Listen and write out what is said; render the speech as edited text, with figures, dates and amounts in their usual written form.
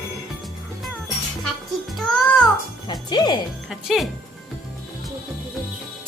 খাচ্ছি তো। খাচ্ছে খাচ্ছে।